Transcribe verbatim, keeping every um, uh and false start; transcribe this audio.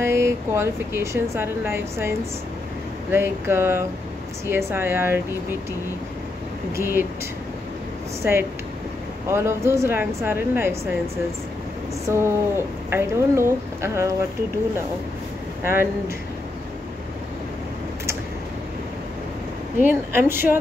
Qualifications are in life science, like uh, C S I R, D B T, GATE, S E T, all of those ranks are in life sciences. So I don't know uh, what to do now. And I mean, I'm sure.